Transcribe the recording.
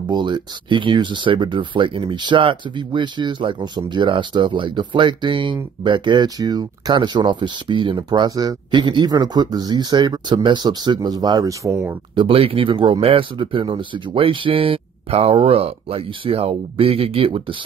Bullets. He can use the saber to deflect enemy shots if he wishes, like on some Jedi stuff, like deflecting back at you, kind of showing off his speed in the process. He can even equip the Z-Saber to mess up Sigma's virus form. The blade can even grow massive depending on the situation. Power up. Like, you see how big it get with the